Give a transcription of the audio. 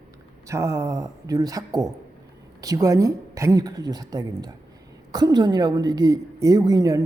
4주를 샀고 기관이 169주를 샀다 이겁니다. 큰 손이라고 하는데 이게 외국인이라는.